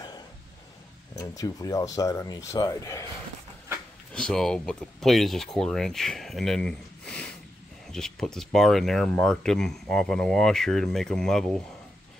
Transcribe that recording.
And two for the outside on each side. So, but the plate is just 1/4 inch, and then just put this bar in there, marked them off on the washer to make them level.